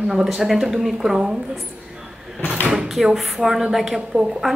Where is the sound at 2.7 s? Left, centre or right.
Centre.